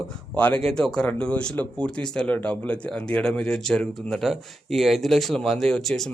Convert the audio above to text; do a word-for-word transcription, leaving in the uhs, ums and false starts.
వాళ్ళకైతే ఒక రెండు రోజుల్లో పూర్తి స్థాయిలో డబ్బులు అయితే అందియడం అయితే జరుగుతుందట. ఈ ఐదు లక్షల మంది వచ్చేసి.